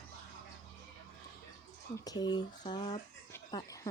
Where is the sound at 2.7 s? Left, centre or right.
Centre.